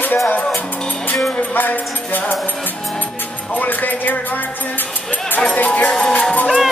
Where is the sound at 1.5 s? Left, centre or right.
Left.